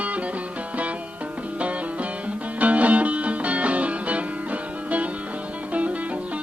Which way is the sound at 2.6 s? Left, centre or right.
Right.